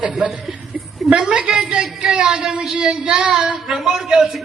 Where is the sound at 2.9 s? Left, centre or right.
Right.